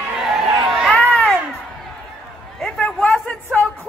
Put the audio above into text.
And if it wasn't so